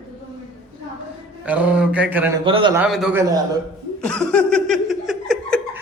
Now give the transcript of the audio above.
अरे, काय खरं नाही. बरं झालं आम्ही दोघं नाही आलो.